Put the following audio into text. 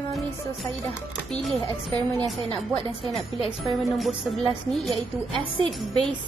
Mami, so saya dah pilih eksperimen yang saya nak buat dan saya nak pilih eksperimen nombor 11 ni, iaitu acid base.